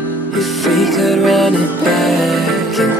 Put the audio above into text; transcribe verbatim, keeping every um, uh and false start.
If we could run it back and